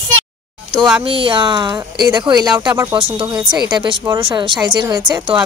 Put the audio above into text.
তো আমি এই দেখো এই লাউটা আমার পছন্দ হয়েছে, এটা বেশ বড় সাইজের হয়েছে। তো।